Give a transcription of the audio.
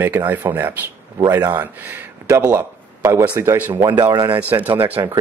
Making iPhone apps. Right on. Double Up by Wesley Dyson, $1.99. Until next time, Chris.